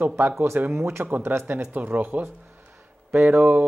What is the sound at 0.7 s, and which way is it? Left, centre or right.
Speech, right.